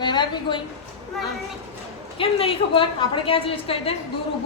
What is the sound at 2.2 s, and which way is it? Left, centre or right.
A woman's voice, centre.